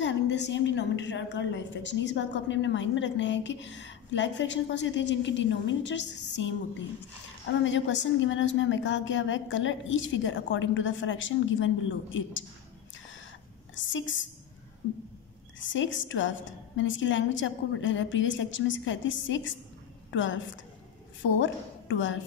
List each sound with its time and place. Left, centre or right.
0.0 s a woman's voice: left
7.6 s a woman's voice: left
13.7 s a woman's voice: left
15.6 s a woman's voice: left